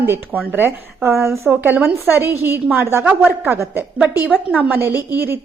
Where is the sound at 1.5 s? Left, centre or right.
Right.